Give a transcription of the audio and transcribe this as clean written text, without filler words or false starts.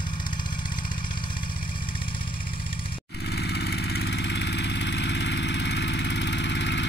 (no speech)